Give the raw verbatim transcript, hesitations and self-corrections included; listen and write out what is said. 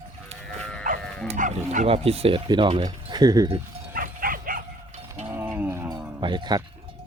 อันนี้ถือว่าพิเศษพี่น้องเลย ไปคัก